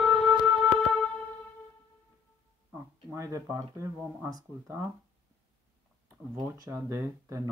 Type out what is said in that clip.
Mai departe vom asculta vocea de tenor.